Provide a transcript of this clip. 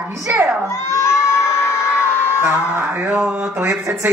Že jo? A jo, to je přece.